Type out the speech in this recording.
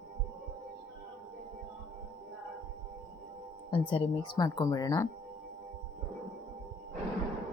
ಒಂದ್ಸರಿ ಮಿಕ್ಸ್ ಮಾಡ್ಕೊಂಬಿಡೋಣ.